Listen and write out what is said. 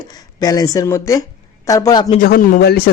ব্যালেন্সের মধ্যে। তারপর আপনি যখন মোবাইল রিচার্জ